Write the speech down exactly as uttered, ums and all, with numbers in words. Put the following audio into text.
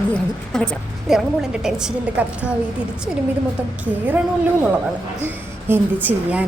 ഇറങ്ങുമ്പോൾ എന്റെ ടെൻഷൻ, എന്റെ കർത്താവ്, തിരിച്ചു വരുമ്പോൾ ഇത് മൊത്തം കയറണമല്ലോ എന്നുള്ളതാണ്. എന്ത് ചെയ്യാൻ?